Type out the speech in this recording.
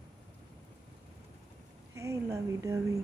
Hey, lovey-dovey.